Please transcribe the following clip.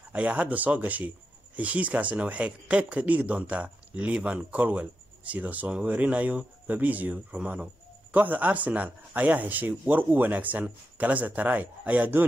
Ayaa hadda soo gashay heshiiskaasna waxay qayb ka dhigi doontaa Levi Colwill, sida soo werinayo Fabrizio Romano. Kooxda Arsenal ayaa heshay war u wanaagsan. Galatasaray ayaa.